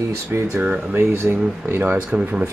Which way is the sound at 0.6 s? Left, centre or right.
Right.